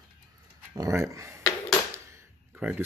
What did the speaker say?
All right. Try to do